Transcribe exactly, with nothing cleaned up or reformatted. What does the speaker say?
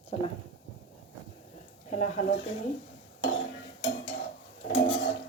चला, ह्याला हलवते मी.